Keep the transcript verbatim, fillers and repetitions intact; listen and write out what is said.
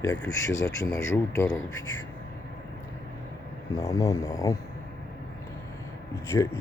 Jak już się zaczyna żółto robić. No, no, no. Idzie,